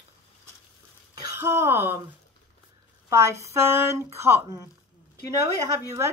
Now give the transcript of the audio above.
Calm by Fearne Cotton. Do you know it? Have you read